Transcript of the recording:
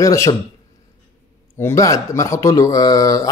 غير شب. ومن بعد ما نحط له.